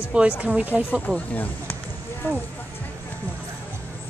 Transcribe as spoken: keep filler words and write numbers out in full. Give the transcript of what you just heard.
Boys, can we play football? Yeah. Oh.